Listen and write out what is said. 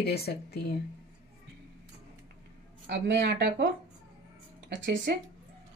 दे सकती हैं। अब मैं आटा को अच्छे से।